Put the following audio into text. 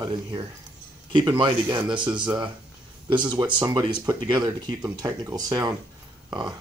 In here. Keep in mind, again, this is what somebody's put together to keep them technical sound.